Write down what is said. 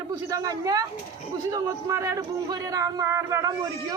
Busidong ainné, Busidongot mare eçé bum foriyóre añár maar beça mori giyói.